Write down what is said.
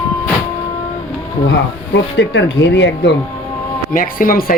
Wow, প্রত্যেকটার ঘেরই একদম maximum size.